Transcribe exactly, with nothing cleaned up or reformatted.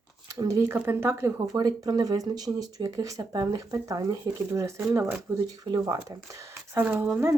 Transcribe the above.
Двійка пентаклів говорить про невизначеність у якихось певних питаннях, які дуже сильно вас будуть хвилювати. Саме головне.